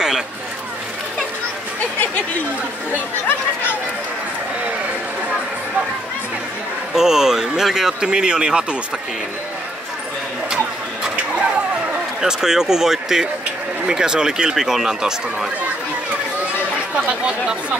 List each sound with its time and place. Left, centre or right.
2.9 s chatter: left
6.9 s speech: centre
12.2 s speech: centre